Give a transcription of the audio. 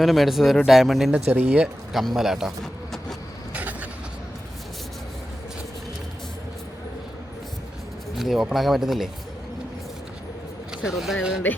മേടിച്ചത് ഒരു ഡയമണ്ടിന്റെ ചെറിയ കമ്മലാട്ടോ. ഇത് ഓപ്പൺ ആക്കാൻ പറ്റുന്നില്ലേ? ചെറുതായതുകൊണ്ടേ.